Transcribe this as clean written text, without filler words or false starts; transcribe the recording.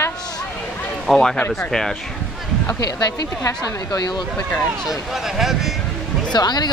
All I have is cash. Okay, I think the cash line might be going a little quicker actually. So I'm gonna go.